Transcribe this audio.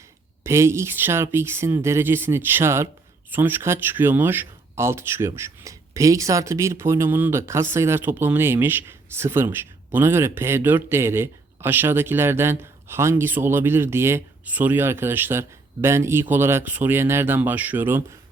Px çarpı x'in derecesini çarp. Sonuç kaç çıkıyormuş? 6 çıkıyormuş. Px artı 1 polinomunun da katsayılar toplamı neymiş? 0'mış. Buna göre P4 değeri aşağıdakilerden hangisi olabilir diye soruyor arkadaşlar. Ben ilk olarak soruya nereden başlıyorum?